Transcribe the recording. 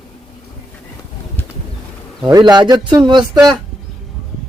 હવે લાગે જ છું ને મસ્ત.